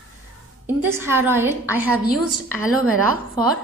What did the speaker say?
In this hair oil, I have used aloe vera for